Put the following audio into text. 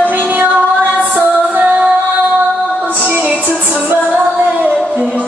闇に溺れそうな星に包まれて。